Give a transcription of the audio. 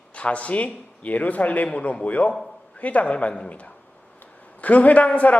다시 예루살렘으로 모여 회당을 만듭니다. 그 회당 사람.